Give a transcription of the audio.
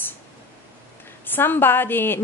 Somebody